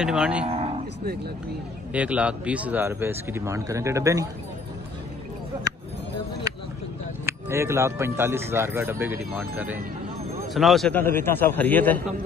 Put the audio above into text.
Demand जी? 1,20,000 रुपये इसकी demand करेंगे। डब्बे नहीं, 1,45,000 रुपये डब्बे की डिमांड कर रहे हैं। सुनाओ शैतान तबीयत सब खैरियत है?